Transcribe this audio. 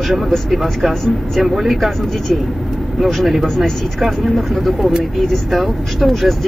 Можем мы воспевать казнь, тем более казнь детей? Нужно ли возносить казненных на духовный пьедестал, что уже